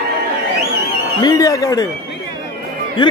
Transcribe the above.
Media card.